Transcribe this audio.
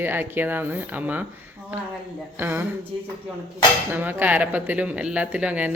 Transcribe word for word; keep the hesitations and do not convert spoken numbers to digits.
ആക്കിയതാണ് അമ്മ. വാങ്ങലില്ല. ഇഞ്ചി ചെത്തി ഉണക്കി. നമ്മ കാരപ്പത്തിലും എല്ലാത്തിലും അങ്ങനെ.